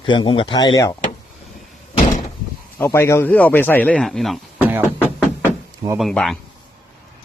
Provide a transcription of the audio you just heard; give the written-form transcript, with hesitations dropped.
เครื่องผมก็ทายแล้ว เอาไปก็คือเอาไปใส่เลยฮะพี่น้องนะครับ หัวบางๆ